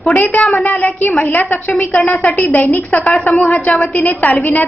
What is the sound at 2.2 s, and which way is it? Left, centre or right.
A woman's voice, left.